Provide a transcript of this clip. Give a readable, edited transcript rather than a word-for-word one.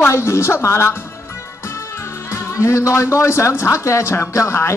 慧儀出馬啦！原來愛上賊嘅長腳蟹。